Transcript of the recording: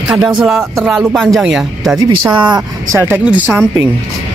Kadang terlalu panjang ya, jadi bisa sheldeck itu di samping.